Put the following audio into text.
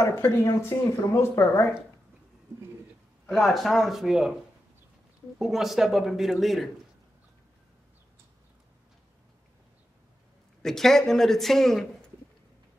A pretty young team for the most part, right? I got a challenge for y'all. Who gonna step up and be the leader? The captain of the team.